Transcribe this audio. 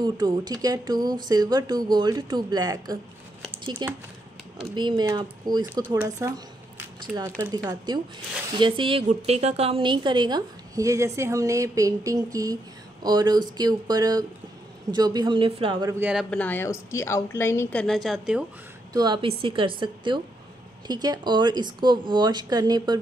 2 2, ठीक है, 2 silver, 2 gold, 2 black, ठीक है। अभी मैं आपको इसको थोड़ा सा चलाकर दिखाती हूँ। जैसे ये गुट्टे का काम नहीं करेगा, ये जैसे हमने पेंटिंग की और उसके ऊपर जो भी हमने फ्लावर वगैरह बनाया उसकी आउटलाइनिंग करना चाहते हो तो आप इससे कर सकते हो, ठीक है। और इसको वॉश करने पर।